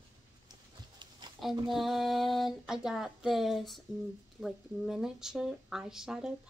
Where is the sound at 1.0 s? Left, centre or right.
Centre.